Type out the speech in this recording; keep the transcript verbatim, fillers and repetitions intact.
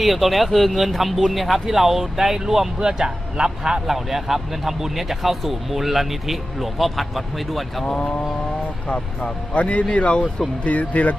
อยู่ตรงนี้ก็คือเงินทำบุญเนี่ยครับที่เราได้ร่วมเพื่อจะรับพระเหล่านี้ครับเงินทำบุญเนี้จะเข้าสู่มูลนิธิหลวงพ่อพัดวัดห้วยด้วนครับ อ๋อ ผม ครับครับอ๋อนี่นี่เราสุ่มทีทีละ